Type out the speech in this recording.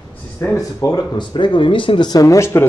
Sisteme sa povratnom spregom i mislim da sam nešto.